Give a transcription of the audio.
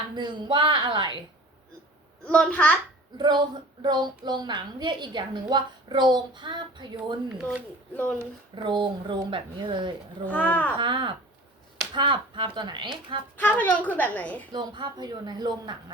หนึ่งว่าอะไร ลนพัด โรงหนังเรียกอีกอย่างหนึ่งว่า โรงภาพยนตร์ ลนลน โรงแบบนี้เลย โรง ภาพ ภาพ ภาพตัวไหน ภาพ ภาพยนตร์คือแบบไหน โรงภาพยนตร์นะโรงหนัง.